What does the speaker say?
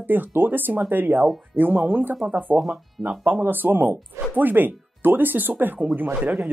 Ter todo esse material em uma única plataforma na palma da sua mão. Pois bem, todo esse super combo de material de